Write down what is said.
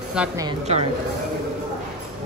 Lahat na yan, char.